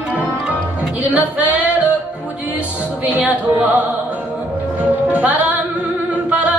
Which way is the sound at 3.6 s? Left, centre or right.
Right.